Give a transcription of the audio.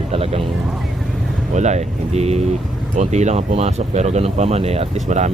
Talagang wala eh, hindi, konti lang ang pumasok, pero ganun pa man eh, at least marami.